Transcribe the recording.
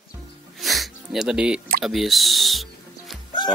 Ya tadi habis.